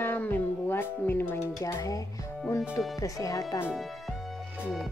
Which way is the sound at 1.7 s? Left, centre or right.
Left.